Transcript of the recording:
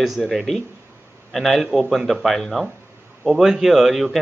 Is ready, and I'll open the file now. Over here you can